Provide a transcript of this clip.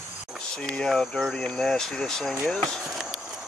You see how dirty and nasty this thing is.